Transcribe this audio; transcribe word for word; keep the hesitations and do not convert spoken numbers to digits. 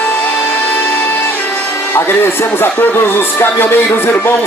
Agradecemos a todos os caminhoneiros irmãos.